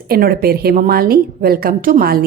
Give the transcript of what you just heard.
என்னோட பேர் Hema Malini. Welcome to Malini.